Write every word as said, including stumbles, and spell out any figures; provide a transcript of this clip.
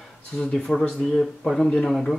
སོ སོ འདི Photos འདི པར སྒམ འདི ནང ལ འགྲོ།